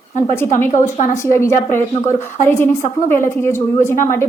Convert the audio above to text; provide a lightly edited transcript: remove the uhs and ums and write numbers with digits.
અને પછી તમે કહો છો કે આના સિવાય બીજા પ્રયત્નો કરો. અરે, જેને સપનું પહેલેથી જે જોયું હોય, જેના માટે.